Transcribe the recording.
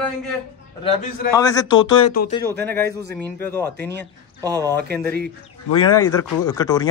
रहेंगे, रेबीज रहेंगे। हाँ वैसे तोते जो होते हैं ना गाइस, वो ज़मीन पे तो आते नहीं है, वो हवा के अंदर ही, वही है ना, इधर कटोरियाँ।